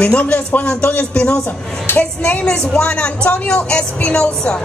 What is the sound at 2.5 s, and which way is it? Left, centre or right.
Speech, centre.